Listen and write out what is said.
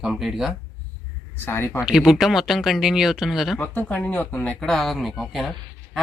Complete గా sari part. ఈ బుట్ట మొత్తం కంటిన్యూ అవుతుంది కదా? మొత్తం కంటిన్యూ అవుతుంది, ఎక్కడ ఆగదు మీకు, ఓకేనా?